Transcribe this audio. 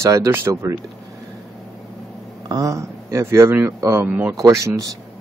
Side, they're still pretty. Yeah, if you have any more questions,